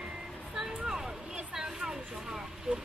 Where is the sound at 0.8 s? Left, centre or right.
Centre.